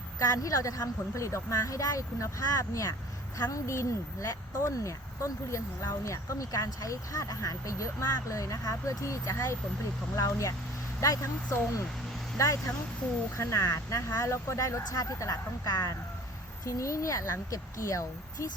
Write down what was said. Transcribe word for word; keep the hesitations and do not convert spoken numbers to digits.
การที่เราจะทำผลผลิตออกมาให้ได้คุณภาพเนี่ยทั้งดินและต้นเนี่ยต้นทุเรียนของเราเนี่ยก็มีการใช้ธาตุอาหารไปเยอะมากเลยนะคะ เพื่อที่จะให้ผลผลิตของเราเนี่ยได้ทั้งทรง ได้ทั้งภูขนาดนะคะ แล้วก็ได้รสชาติที่ตลาดต้องการ ทีนี้เนี่ยหลังเก็บเกี่ยวที่